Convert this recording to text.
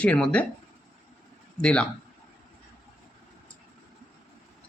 এর মধ্যে দিলাম।